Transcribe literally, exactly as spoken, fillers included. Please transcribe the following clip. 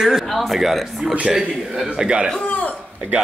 I got it. You were Okay. shaking it. That I got it. I got it.